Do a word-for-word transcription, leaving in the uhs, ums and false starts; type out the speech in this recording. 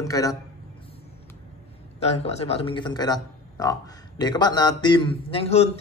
Cài đặt. Đây, các bạn sẽ vào cho mình cái phần cài đặt. Đó, để các bạn uh, tìm nhanh hơn.